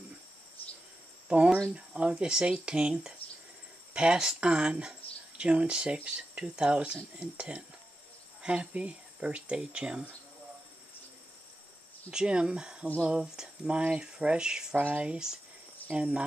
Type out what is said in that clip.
Born August 18th, passed on June 6, 2010. Happy birthday, Jim. Jim loved my fresh fries and my